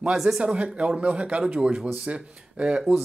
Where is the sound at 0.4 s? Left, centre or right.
Centre.